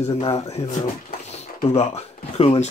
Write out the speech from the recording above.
And that, you know, we've got cooling.